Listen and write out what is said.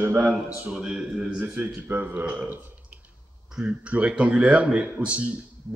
Ray-Ban sur des effets qui peuvent plus rectangulaires, mais aussi